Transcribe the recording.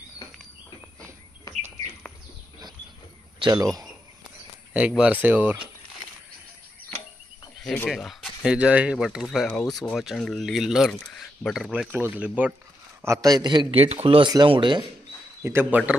चलो, एक बार से और. हे बघा, हे जे आहे butterfly house. Watch and learn butterfly closely. But आता इथे हे गेट खुलं असल्यामुळे इथे बटर.